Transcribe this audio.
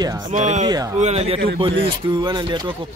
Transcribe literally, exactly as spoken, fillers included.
Karibia. Huyu analia tu police tu, analia tu ako.